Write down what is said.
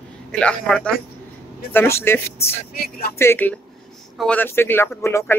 الأحمر ده مش لفت، فجل. هو ده الفجل اللي كنت بقول لو.